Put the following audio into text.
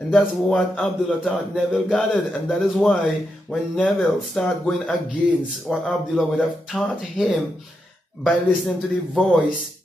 And that's what Abdullah taught Neville Goddard. And that is why when Neville started going against what Abdullah would have taught him by listening to the voice